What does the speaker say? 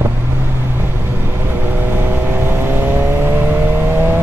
(no speech)